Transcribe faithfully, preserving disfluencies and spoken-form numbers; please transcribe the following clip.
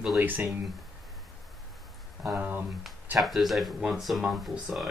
releasing um, chapters every once a month or so.